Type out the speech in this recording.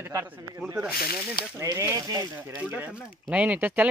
नाही रे, ते नाही नाही, तसं त्याला.